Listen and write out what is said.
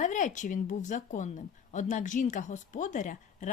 Навряд чи він був законним, однак жінка господаря.